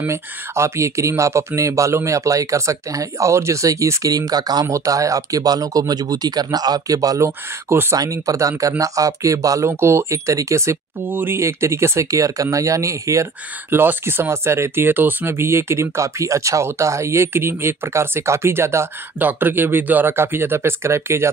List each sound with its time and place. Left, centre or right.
0.0 s speech: right
7.2 s speech: right
8.0 s speech: right
9.7 s speech: right
13.7 s speech: right
19.1 s speech: right